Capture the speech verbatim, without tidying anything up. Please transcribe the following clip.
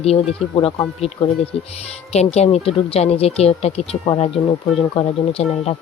Video দেখি, পুরো complete করে দেখি। কেন কি আমি এতটুকু জানি যে কেউ একটা কিছু করার জন্য, উপার্জন করার জন্য চ্যানেলটা।